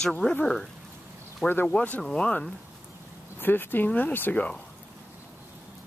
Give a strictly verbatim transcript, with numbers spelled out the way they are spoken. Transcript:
A river where there wasn't one fifteen minutes ago.